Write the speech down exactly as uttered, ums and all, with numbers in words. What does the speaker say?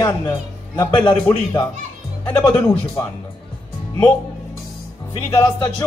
Anno una bella ripulita e un po' di luce fanno. Mo, finita la stagione.